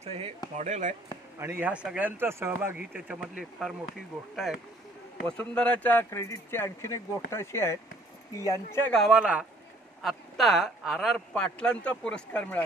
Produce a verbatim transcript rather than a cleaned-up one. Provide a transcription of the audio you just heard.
हे मॉडेल आहे आणि ह्या सगळ्यांचा सहभाग ही त्याच्यामधली एक फार मोठी गोष्ट आहे. वसुंधराच्या क्रेडिटची आणखीन एक गोष्ट अशी आहे की यांच्या गावाला आत्ता आर आर पाटलांचा पुरस्कार मिळाला.